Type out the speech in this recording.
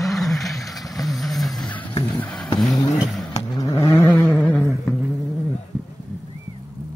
(no speech)